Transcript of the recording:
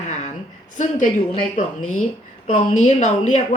หาร ซึ่งจะอยู่ในกล่องนี้ กล่องนี้เราเรียกว่า